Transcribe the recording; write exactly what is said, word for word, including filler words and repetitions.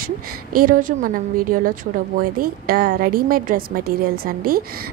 ఈరోజు మనం వీడియోలో చూడబోయేది readymade dress materials అండి.